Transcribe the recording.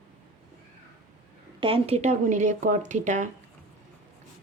Tan theta गुणिले cot theta.